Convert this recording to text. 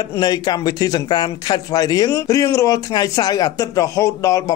នៃកម្មវិធីសង្ក្រាន្តខេត្តស្វាយរៀង រៀងរាល់ថ្ងៃសៅរ៍អាទិត្យរហូតដល់។